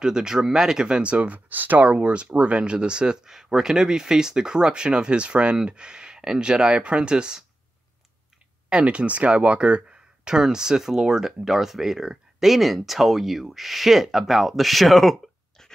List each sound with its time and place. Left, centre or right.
0.0 s speech: centre
1.1 s speech: right; by 7.4 s centre
8.6 s speech: right; by 15.7 s centre